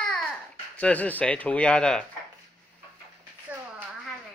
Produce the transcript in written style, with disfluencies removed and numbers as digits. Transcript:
这是谁涂鸦的？是我还没。